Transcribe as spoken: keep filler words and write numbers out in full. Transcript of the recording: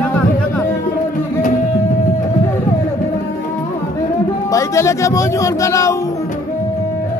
Mbaye Délégué moo ñu woon gannaaw.